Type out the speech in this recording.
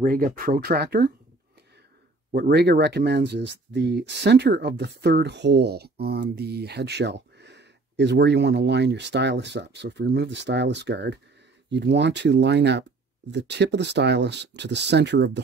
Rega Protractor. What Rega recommends is the center of the third hole on the headshell is where you want to line your stylus up. So if we remove the stylus guard, you'd want to line up the tip of the stylus to the center of the